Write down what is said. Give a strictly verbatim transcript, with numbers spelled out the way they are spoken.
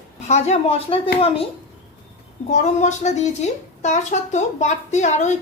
ভাজা মশলাতেও আমি গরম মশলা দিয়েছি, তার সত্ত্বেও বাড়তি আরও।